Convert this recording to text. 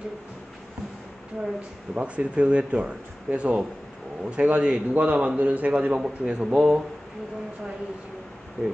Dirt. The box is filled with dirt. 그래서 세 가지 누가 다 만드는 세 가지 방법 중에서 뭐? be동사 is.